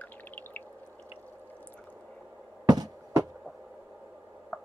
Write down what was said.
(no speech)